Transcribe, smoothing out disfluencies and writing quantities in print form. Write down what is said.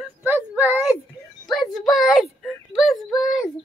Buzz, buzz, buzz, buzz, buzz, buzz.